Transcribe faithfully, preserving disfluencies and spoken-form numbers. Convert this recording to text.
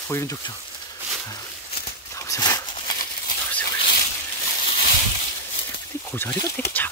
보이는 족족 다 없애버려. 다 없애버려. 근데 고사리가 되게 작.